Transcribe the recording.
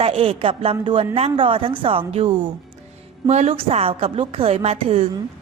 ตาเอกกับลำดวนนั่งรอทั้งสองอยู่ เมื่อลูกสาวกับลูกเขยมาถึง